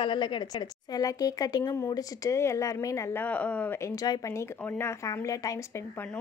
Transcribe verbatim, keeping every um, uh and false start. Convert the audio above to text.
கலரில் கிடச்சிடுச்சு. எல்லா கேக் கட்டிங்கும் முடிச்சுட்டு எல்லாருமே நல்லா என்ஜாய் பண்ணி ஒன்றா ஃபேமிலியாக டைம் ஸ்பெண்ட் பண்ணோம்.